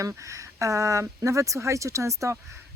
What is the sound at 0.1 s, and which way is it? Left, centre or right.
Speech, right.